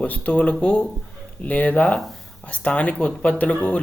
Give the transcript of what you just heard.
వస్తువులకు లేదా స్థానిక ఉత్పత్తులకు.